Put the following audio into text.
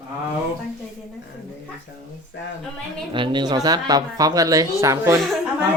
เอา ตั้งใจเรียนหนังสือนะคะ หนึ่งสองสาม อ่ะ หนึ่ง สอง สาม เป่าพร้อมกันเลย สามคน เอามา